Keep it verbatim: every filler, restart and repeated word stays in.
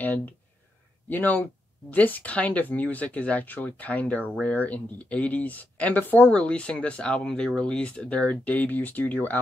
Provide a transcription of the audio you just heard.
And, you know, this kind of music is actually kinda rare in the eighties. And before releasing this album, they released their debut studio album,